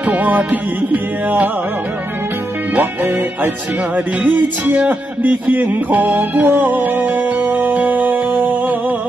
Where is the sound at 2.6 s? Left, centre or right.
Right.